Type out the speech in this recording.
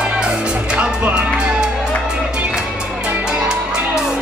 Abba.